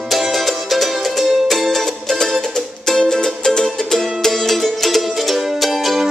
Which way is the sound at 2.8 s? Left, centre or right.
Centre.